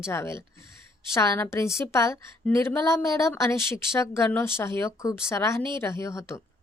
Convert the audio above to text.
આવેલ. શાળાના principal Nirmala madam અને શિક્ષકગણનો સહયોગ ખૂબ સરાહનીય રહ્યો હતો.